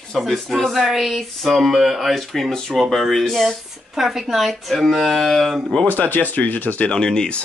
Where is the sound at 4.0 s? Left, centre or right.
Centre.